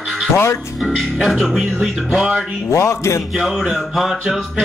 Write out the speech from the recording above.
Park. After we leave the party, walking, we go to Pancho's.